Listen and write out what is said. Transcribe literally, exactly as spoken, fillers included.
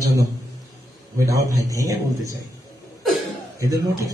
জন্য। বাট আমার ভাই ভেঙে বলতে চাই, এদের মোটিভ।